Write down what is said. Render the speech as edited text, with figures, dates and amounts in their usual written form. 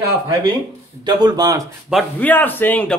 Of having double bonds, but we are saying double.